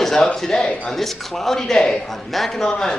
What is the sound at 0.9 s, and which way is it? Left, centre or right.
Speech, centre.